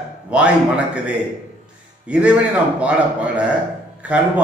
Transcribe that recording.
வாய் மணக்குதே. இறைவனை நாம் பாட பாட கர்வ.